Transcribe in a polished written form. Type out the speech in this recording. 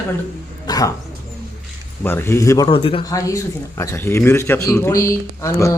हां, बरं, ही ही बॉटल होती का? हा, हीच होती ना. अच्छा, ही इम्युरिच कॅप्सूल ही होती. गोळी आणि.